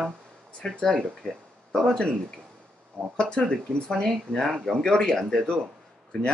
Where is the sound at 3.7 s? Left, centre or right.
Left.